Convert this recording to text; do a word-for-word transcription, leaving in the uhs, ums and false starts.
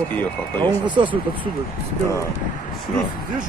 Ехал, А он высасывает отсюда, с первого. А, всё. Плюс здесь.